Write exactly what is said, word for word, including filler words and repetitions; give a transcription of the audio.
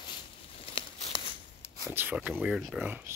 That's fucking weird, bro.